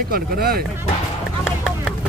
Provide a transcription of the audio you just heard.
ก่อนก็ได้